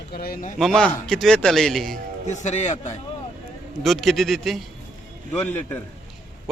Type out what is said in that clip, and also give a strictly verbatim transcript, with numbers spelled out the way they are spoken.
Mamma, किती वेळ त्याला येईल ही? तिसरे येत आहे. दूध किती देते? दोन लिटर.